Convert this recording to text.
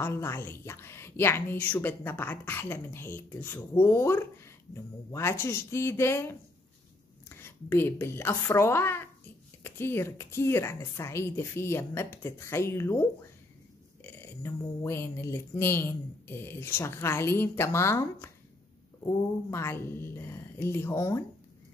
الله عليا. يعني شو بدنا بعد أحلى من هيك؟ زهور، نموات جديدة بالأفرع، كتير كتير أنا سعيدة فيها، ما بتتخيلوا. نموين الاثنين الشغالين تمام، ومع اللي هون.